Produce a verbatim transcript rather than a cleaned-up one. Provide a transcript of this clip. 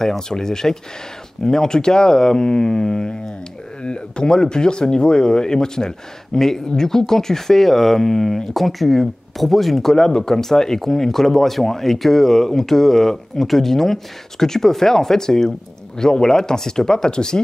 Hein, sur les échecs. Mais en tout cas, euh, pour moi, le plus dur, c'est au niveau euh, émotionnel. Mais du coup, quand tu fais, euh, quand tu proposes une collab comme ça, et qu'on, une collaboration, hein, et que euh, on te, euh, on te dit non, ce que tu peux faire, en fait, c'est genre, voilà, t'insistes pas, pas de souci.